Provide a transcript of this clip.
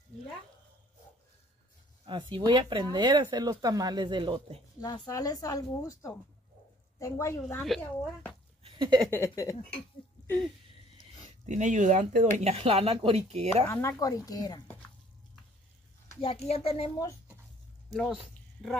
Mira. Así voy a aprender a hacer los tamales de elote. La sal es al gusto. Tengo ayudante ahora. Tiene ayudante doña Ana Coriquera. Ana Coriquera. Y aquí ya tenemos los